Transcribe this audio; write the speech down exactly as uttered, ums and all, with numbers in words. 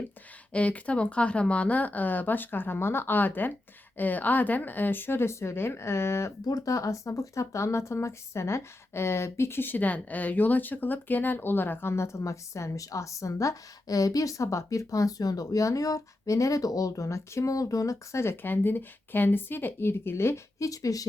E, kitabın kahramanı, e, baş kahramanı Adem. E, Adem, e, şöyle söyleyeyim, e, burada aslında bu kitapta anlatılmak istenen e, bir kişiden e, yola çıkılıp genel olarak anlatılmak istenmiş aslında. E, bir sabah bir pansiyonda uyanıyor ve nerede olduğunu, kim olduğunu, kısaca kendini kendisiyle ilgili hiçbir şey.